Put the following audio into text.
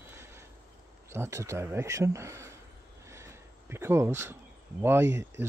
That's a direction, because Y is